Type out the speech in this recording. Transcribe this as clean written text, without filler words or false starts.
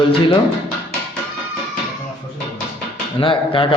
বলছিল? না কাকা।